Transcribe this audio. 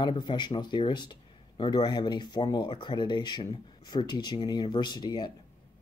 Not a professional theorist, nor do I have any formal accreditation for teaching in a university yet.